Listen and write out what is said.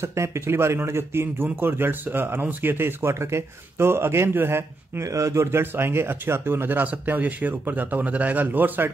सकते हैं। पिछली बार इन्होंने जो 3 जून को रिजल्ट्स अनाउंस किए थे इस क्वार्टर के, तो अगेन जो है जो रिजल्ट्स आएंगे अच्छे आते हुए नजर आ सकते हैं और ये शेयर ऊपर जाता हुआ नजर आएगा। Lower side.